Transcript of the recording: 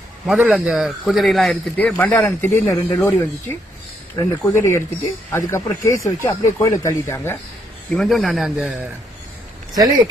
முதல்ல அந்த குதிரையெல்லாம் எடுத்துட்டு பண்டாரன் திடீர்னு 2 லோரி வந்துச்சு, 2 குதிரை எடுத்துட்டு அதுக்கப்புறம் கேஸ் வச்சு அப்படியே கோயிலை தள்ளிட்டாங்க. இவன் வந்து நான் அந்த சிலையை.